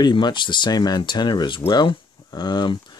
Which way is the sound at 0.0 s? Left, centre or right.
Left.